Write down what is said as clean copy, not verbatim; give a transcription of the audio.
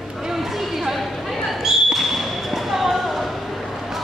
你要黐住佢。